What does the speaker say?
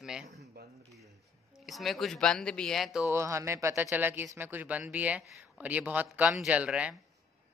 इसमें कुछ बंद भी है, तो हमें पता चला कि इसमें कुछ बंद भी है और ये बहुत कम जल रहा है।